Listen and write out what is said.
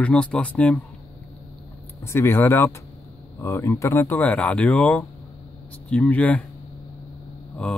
Možnost vlastně si vyhledat internetové rádio s tím, že